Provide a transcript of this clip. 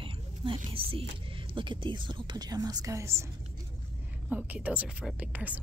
Let me see. Look at these little pajamas, guys. Okay, those are for a big person.